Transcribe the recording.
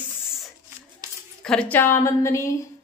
खर्चा आमदनी।